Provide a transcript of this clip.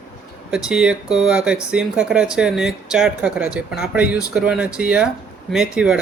પછી એક આ કંઈક સીમ ખાખરા છે અને એક ચાટ ખાખરા છે, પણ આપણે યુઝ કરવાના છીએ આ મેથીવાળા.